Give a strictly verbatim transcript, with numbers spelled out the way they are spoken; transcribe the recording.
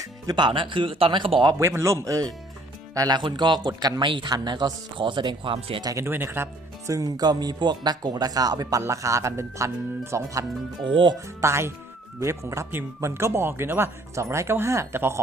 หรือเปล่านะ คือตอนนั้นเขาบอกว่าเว็บมันล่มเออ หลายๆคนก็กดกันไม่ทันนะ ก็ขอแสดงความเสียใจกันด้วยนะครับ ซึ่งก็มีพวกนักโกงราคาเอาไปปั่นราคากันเป็นพันสองพันโอ้ตายเว็บของรับพิมพ์มันก็บอกอยู่นะว่า สองร้อยเก้าสิบห้า แต่พอของ